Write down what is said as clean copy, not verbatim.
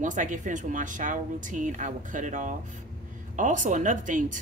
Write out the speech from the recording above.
Once I get finished with my shower routine, I will cut it off. Also, another thing